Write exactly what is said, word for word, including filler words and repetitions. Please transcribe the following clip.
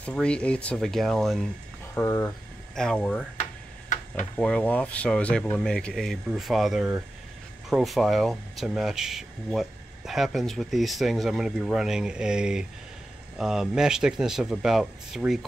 Three eighths of a gallon per hour of boil off. So I was able to make a Brewfather profile to match what happens with these things. I'm going to be running a uh, mash thickness of about three.